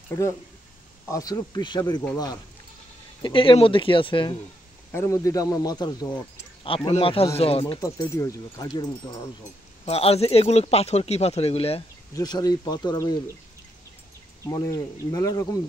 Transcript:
এটা আশরফ পীর সাহেবের গলার। এর মধ্যে কি আছে? এর মধ্যে এটা আমার মাথার জট। আপনার মাথার জট? মাথা তৈরি হয়েছিল খাঁচের মতো আর সব। আর যে এগুলো পাথর, কি পাথর এগুলো? যে স্যার এই পাথর আমি মানে মেলা রকম।